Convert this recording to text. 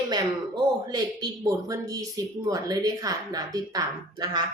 แหม่มโอ้เลขติดบนเพิ่น20งวดเลยเด้ค่ะน่าติดตามนะคะ